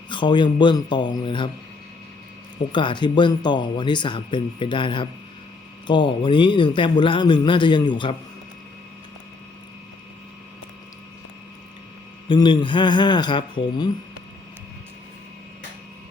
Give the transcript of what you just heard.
เขายังเบิ้ลตองเลยนะครับ โอกาสที่เบิ้ลต่อวันที่ 3 เป็นไปได้นะครับ ก็วันนี้1แต้มบนล่าง1น่าจะยังอยู่ครับ 1155 ครับผม